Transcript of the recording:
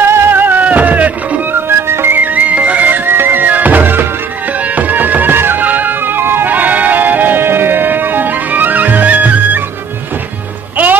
(no speech)